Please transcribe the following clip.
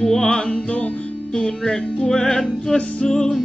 Cuando tu recuerdo es un